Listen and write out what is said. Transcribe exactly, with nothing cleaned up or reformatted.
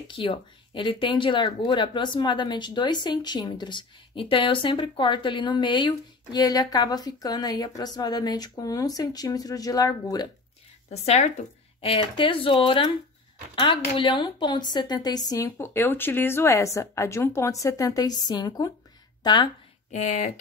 Aqui, ó, ele tem de largura aproximadamente dois centímetros. Então, eu sempre corto ali no meio e ele acaba ficando aí aproximadamente com um centímetro de largura, tá certo? É, tesoura, agulha um ponto setenta e cinco, eu utilizo essa, a de um ponto setenta e cinco, tá? É,